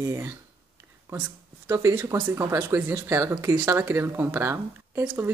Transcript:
Estou feliz que eu consegui comprar as coisinhas pra ela que eu estava querendo comprar. Esse foi o